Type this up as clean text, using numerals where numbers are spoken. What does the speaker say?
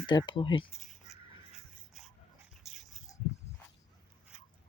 Тепло геть.